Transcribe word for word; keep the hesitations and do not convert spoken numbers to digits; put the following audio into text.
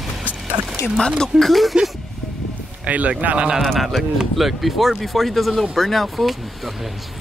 Estar quemando, Hey, look, nah, nah, nah, nah, nah. Look, look. Before, before he does a little burnout, fool.